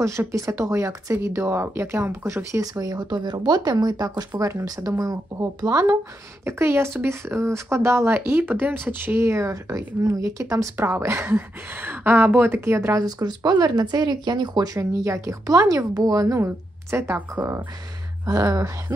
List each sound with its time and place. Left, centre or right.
0.3 s speech: right
2.6 s speech: right
4.4 s speech: right
6.4 s speech: right
9.3 s speech: right
13.0 s speech: right
16.9 s speech: right
18.2 s speech: right